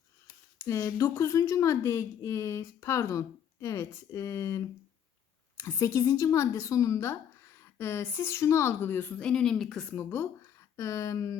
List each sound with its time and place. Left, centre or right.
0.6 s speech: left
9.2 s a woman's voice: centre
9.9 s speech: left